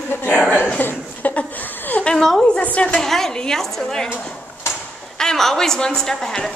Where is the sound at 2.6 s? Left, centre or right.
Left.